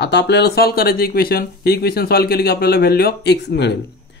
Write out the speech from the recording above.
आता आपल्याला सॉल्व करायचं इक्वेशन. हे इक्वेशन सॉल्व केलं की आपल्याला value of x मिळेल.